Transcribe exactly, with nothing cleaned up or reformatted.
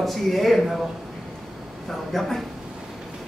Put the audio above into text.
C A and that'll, that'll get me.